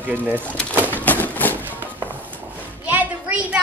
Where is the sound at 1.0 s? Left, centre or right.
Left.